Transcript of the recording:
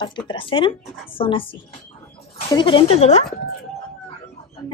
parte trasera son así. Qué diferentes, ¿verdad?